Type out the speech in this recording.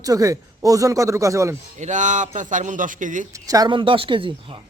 চোখে ওজন কতটুকু আছে বলেন? এটা আপনার 4 মণ 10 কেজি। 4 মণ 10 কেজি। হ্যাঁ।